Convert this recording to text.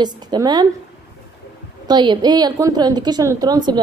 Risk، تمام. طيب إيه هي ال contraindication لل transplant؟